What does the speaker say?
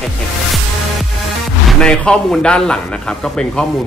ในข้อมูลด้านหลังนะครับ ก็เป็นข้อมูล